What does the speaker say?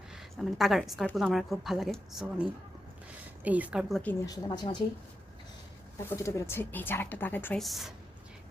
মানে তাগার স্কার্ফগুলো আমার খুব ভালো লাগে। সো আমি এই স্কার্ফগুলো কিনি আসলে মাঝে মাঝেই। তারপর যেটা বেরোচ্ছে, এই যে আর একটা তাগার ড্রেস।